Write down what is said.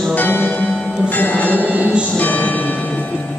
Und für alle, die im Sterben liegen.